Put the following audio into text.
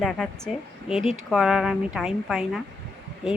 দেখাচ্ছে, এডিট করার আমি টাইম পাই না। এই।